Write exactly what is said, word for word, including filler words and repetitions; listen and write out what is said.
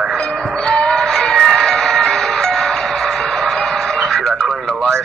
Should I cling to life?